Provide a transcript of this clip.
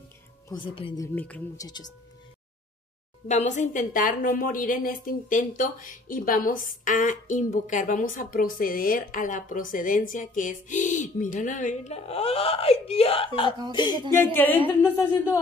Pues se prendió el micro, muchachos. Vamos a intentar no morir en este intento y vamos a invocar, vamos a proceder a la procedencia que es... ¡Ah! ¡Mira la vela! ¡Ay, Dios! Y aquí adentro no está haciendo